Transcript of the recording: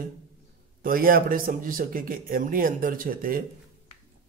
તો અહીંયા આપણે સમજી શકીએ કે એમની અંદર છે તે.